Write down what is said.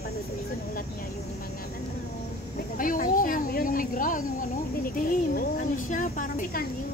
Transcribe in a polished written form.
Sinulat niya yung mga ano. Ay, oo, yung negra, yung ano. Hindi, ano siya, parang Si Kanyo.